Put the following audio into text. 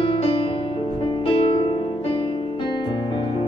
(no speech)